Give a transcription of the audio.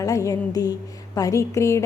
യന്തി പരിക്രീഡ.